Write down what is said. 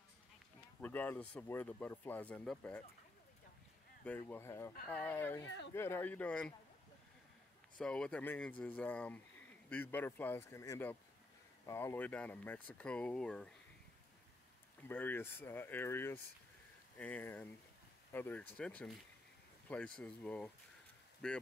Regardless of where the butterflies end up at, they will have, hi, good, how are you doing? So what that means is these butterflies can end up all the way down to Mexico or various areas, and other extension places will be able